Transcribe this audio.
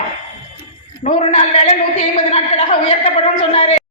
100 நாள் வேலை 150 நாட்களாக உயர்த்தப்படும் சொன்னாரு.